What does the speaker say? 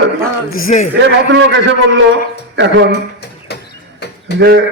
এ ভদ্রলোক এসে বলল এখন যে।